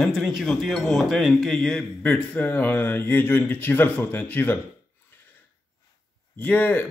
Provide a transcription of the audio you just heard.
अहम तरीन चीज़ होती है वो होते हैं इनके ये बिट्स, ये जो इनके चीज़ल्स होते हैं, चीज़ल। ये।